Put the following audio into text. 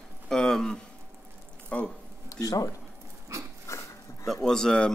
Oh, Show it. That was.